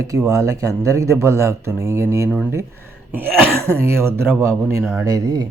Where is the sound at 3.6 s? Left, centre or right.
Right.